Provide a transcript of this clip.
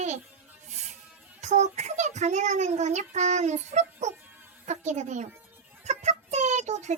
더 크게 반응하는 건 약간 수록곡 같기는 해요. 팝팝 때도 되게.